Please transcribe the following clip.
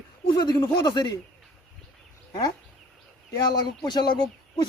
উঠে দিকে কোনো ফত আছে রে? হ্যাঁ, টেয়া লাগুক পয়সা লাগুক।